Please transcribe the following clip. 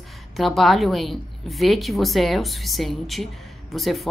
Trabalham em ver que você é o suficiente, você é